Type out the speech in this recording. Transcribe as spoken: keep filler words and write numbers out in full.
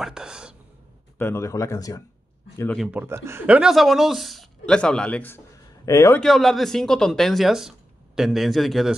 Muertas. Pero nos dejó la canción. Y es lo que importa. Bienvenidos a Bonus. Les habla Alex. Eh, hoy quiero hablar de cinco tontencias, tendencias si quieres.